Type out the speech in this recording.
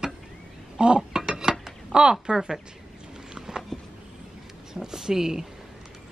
Oh, perfect. So let's see.